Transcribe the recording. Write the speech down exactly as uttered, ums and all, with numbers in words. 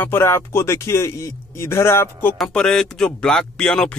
यहाँ पर आपको देखिए इधर आपको यहाँ पर एक जो ब्लैक पियानो।